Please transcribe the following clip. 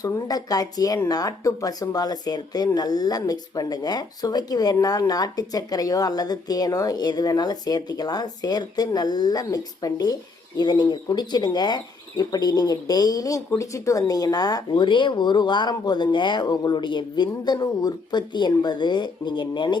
சுண்டை காய்ச்சிய நாட்டு பசும்பாலை சேர்த்து நல்லா மிக்ஸ் பண்ணுங்க. சுவைக்கு வேணா நாட்டு சர்க்கரையோ அல்லது தேனோ எது வேணாலும் சேர்த்துக்கலாம். சேர்த்து நல்லா மிக்ஸ் பண்ணி இதை நீங்கள் குடிச்சிடுங்க. இப்படி நீங்கள் டெய்லியும் குடிச்சிட்டு வந்தீங்கன்னா ஒரே ஒரு வாரம் போதுங்க, உங்களுடைய விந்தணு உற்பத்தி என்பது நீங்கள் நினை